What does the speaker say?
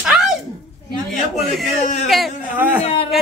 ¡Ay! Ni tiempo le queda de ¿Qué?